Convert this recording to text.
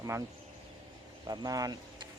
ประมาณ